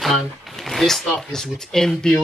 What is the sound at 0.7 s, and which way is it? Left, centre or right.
Speech, centre.